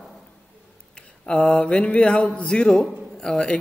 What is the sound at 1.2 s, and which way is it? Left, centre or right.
Speech, centre.